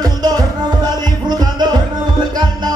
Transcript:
El mundo está disfrutando el carnaval.